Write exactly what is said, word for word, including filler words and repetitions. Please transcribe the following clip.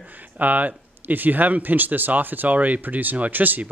Uh, if you haven't pinched this off, it's already producing electricity.